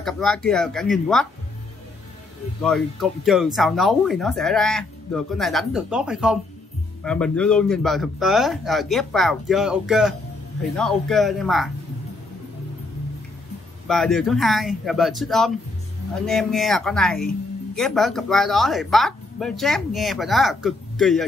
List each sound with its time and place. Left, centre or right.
0.0 s speech: centre
2.6 s speech: centre
13.8 s speech: centre